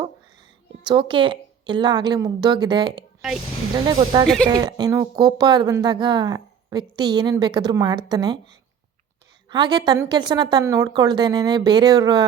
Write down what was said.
It's okay, ಎಲ್ಲ ಆಗಲೇ ಮುಗ್ದೋಗಿದೆ. ಇದರಲ್ಲೇ ಗೊತ್ತಾಗುತ್ತೆ ಏನು, ಕೋಪ ಬಂದಾಗ ವ್ಯಕ್ತಿ ಏನೇನು ಬೇಕಾದರೂ ಮಾಡ್ತಾನೆ. ಹಾಗೆ ತನ್ನ ಕೆಲಸನ ತಾನು ನೋಡ್ಕೊಳ್ದೇನೆ ಬೇರೆಯವರ.